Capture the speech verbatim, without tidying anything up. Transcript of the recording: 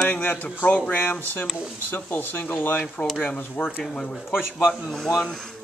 That the program, simple, simple single line program is working. When we push button one,